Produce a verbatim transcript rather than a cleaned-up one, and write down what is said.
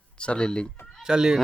Charlie Ling. Charlie.